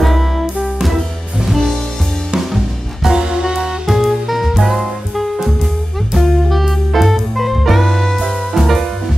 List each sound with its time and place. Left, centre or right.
0.0 s music: centre
3.1 s music: centre
3.8 s music: centre